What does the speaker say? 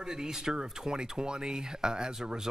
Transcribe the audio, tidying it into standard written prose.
Easter of 2020 as a result.